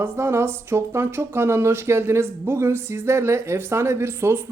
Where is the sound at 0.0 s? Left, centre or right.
Right.